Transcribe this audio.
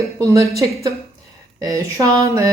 Bunları çektim. Şu an.